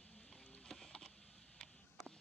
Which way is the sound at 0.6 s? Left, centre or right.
Centre.